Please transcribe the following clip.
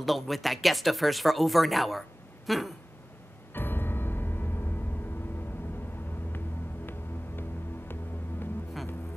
Alone with that guest of hers for over an hour.